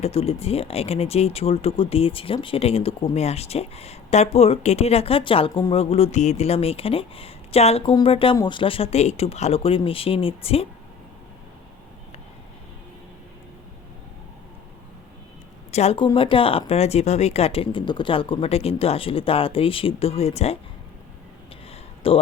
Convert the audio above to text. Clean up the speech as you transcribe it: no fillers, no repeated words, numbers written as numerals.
তুলেছি। এখানে যেই ঝোলটুকু দিয়েছিলাম সেটা কিন্তু কমে আসছে। তারপর কেটে রাখা চাল কুমড়োগুলো দিয়ে দিলাম এখানে। চাল কুমড়াটা মশলার সাথে একটু ভালো করে মিশিয়ে নিচ্ছি। চাল কুমড়াটা আপনারা যেভাবেই কাটেন কিন্তু চাল কুমড়াটা কিন্তু আসলে তাড়াতাড়ি সিদ্ধ হয়ে যায়। তো।